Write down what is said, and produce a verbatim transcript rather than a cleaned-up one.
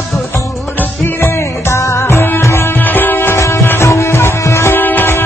दूर थी वेंदा।